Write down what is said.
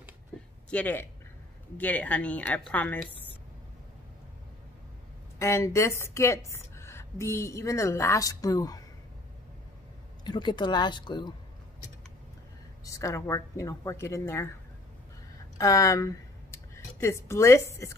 Get it. Get it, honey. I promise. And this gets even the lash glue. It'll get the lash glue. Just gotta work, you know, work it in there. This Bliss is